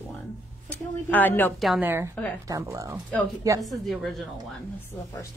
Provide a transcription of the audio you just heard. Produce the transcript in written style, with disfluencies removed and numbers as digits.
One. Is that the only B one? Nope, down there. Okay. Down below. Yep. Oh, This is the original one. This is the first.